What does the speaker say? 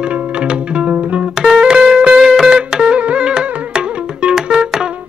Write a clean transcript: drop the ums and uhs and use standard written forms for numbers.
(no speech)